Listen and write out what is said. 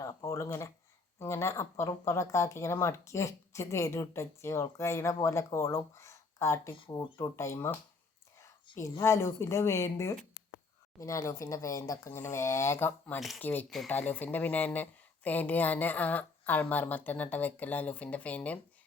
അപ്പോൾ ഓളിങ്ങനെ ഇങ്ങനെ അപ്പുറം ഇപ്പുറമൊക്കെ ആക്കി ഇങ്ങനെ മടക്കി വെച്ച് തരും കേട്ടോ. ഓൾക്ക് കഴിയണ പോലെ ഓളും കാട്ടി കൂട്ടും ടൈമ്. പിന്നെ അലൂഫിന്റെ പാൻറ്റൊക്കെ ഇങ്ങനെ വേഗം മടക്കി വെക്കും കേട്ടോ. അലൂഫിന്റെ പിന്നെ എന്നെ പാൻറ് ഞാൻ ആ അൾമാർമ തന്നെ ഇട്ട് വെക്കല അലൂഫിന്റെ പാൻറ്.